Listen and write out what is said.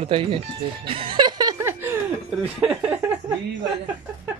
बताइए। जी भाई।